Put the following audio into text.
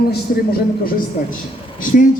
Z której możemy korzystać. Święci.